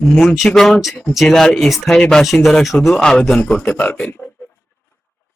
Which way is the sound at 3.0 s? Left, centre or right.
Centre.